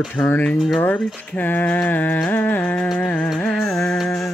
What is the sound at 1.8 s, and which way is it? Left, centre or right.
Speech, left.